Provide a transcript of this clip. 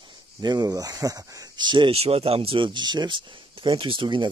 ნელ-ნელა შეეშვათ ამ ძველ ჯიშებს. თქვენთვის თუ გინდათ.